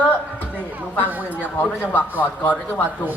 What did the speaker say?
นี่มึงฟังกูอย่างเดียวพอด้วยจังหวะกอดกอดด้วยจังหวะจูบ